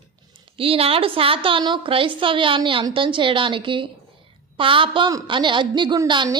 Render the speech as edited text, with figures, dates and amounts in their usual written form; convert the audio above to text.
ఈనాడు సాతాను క్రైస్తవ్యాన్ని అంతం చేయడానికి పాపం అనే అగ్నిగుండాన్ని.